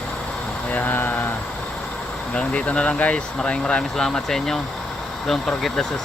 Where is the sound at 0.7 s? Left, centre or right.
Left.